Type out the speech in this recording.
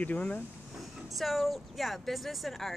You doing that? So, yeah, business and art.